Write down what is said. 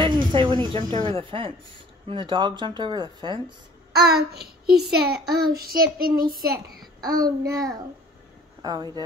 What did he say when he jumped over the fence? When the dog jumped over the fence? He said, oh, ship, and he said, oh, no. Oh, he did.